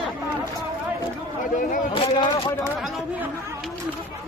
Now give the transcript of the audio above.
ค่อยเดินค่อยเดิน